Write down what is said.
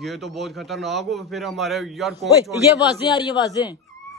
ये तो बहुत खतरनाक हो फिर हमारे यार कौन ये आवाजें आ रही है, आवाजें।